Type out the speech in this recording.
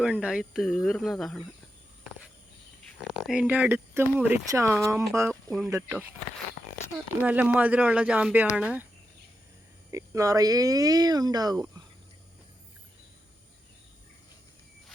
ഉണ്ടായി തീർന്നതാണ്. അതിന്റെ അടുത്തും ഒരു ചാമ്പ ഉണ്ട് കേട്ടോ. നല്ല മധുരമുള്ള ചാമ്പയാണ്, നിറയെ ഉണ്ടാകും.